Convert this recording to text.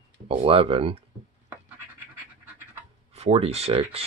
11, 46.